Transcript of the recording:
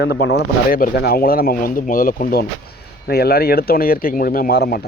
பண்ணுறவங்க இப்போ நிறைய பேர் இருக்காங்க. அவங்கள தான் நம்ம வந்து முதல்ல கொண்டு வரணும். ஏன்னா எல்லாரும் எடுத்தவொடனே இயற்கைக்கு முழுமையாக மாற மாட்டாங்க.